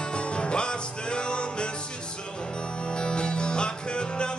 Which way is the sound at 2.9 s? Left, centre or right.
Left.